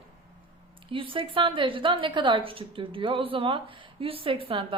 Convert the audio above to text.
180 dereceden ne kadar küçüktür diyor. O zaman 180'den